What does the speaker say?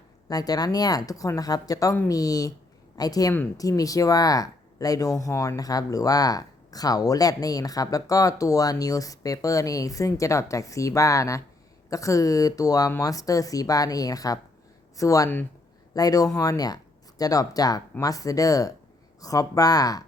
หลังจากนั้นเนี่ยทุกคนนะครับจะต้องมีไอเทมที่มีชื่อว่า Rhino Horn นะครับ หรือว่าเขาแรดนั่นเองนะครับ แล้วก็ตัว Newspaper นั่นเอง ซึ่งจะ drop จาก zebra นะ ก็คือตัว Monster Zebra นั่นเองนะครับ ส่วน Rhino Horn เนี่ยจะ drop จาก Master Cobra.